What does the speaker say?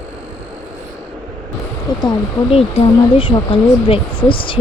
তো তারপরে এটা আমাদের সকালের ব্রেকফাস্ট।